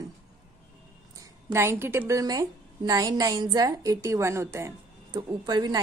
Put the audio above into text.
9 की टेबल में 9 9 81 होता है, तो ऊपर भी 9।